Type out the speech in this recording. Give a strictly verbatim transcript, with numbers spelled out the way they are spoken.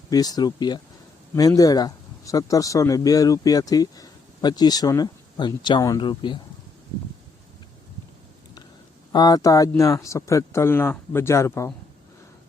વીસ રૂપિયા. મેંદરડા સત્તરસો ને બે રૂપિયાથી પચીસો ને પંચાવન રૂપિયા. આ હતા આજના સફેદ તલના બજાર ભાવ.